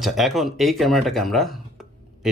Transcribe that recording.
আচ্ছা, এখন এই ক্যামেরাটাকে আমরা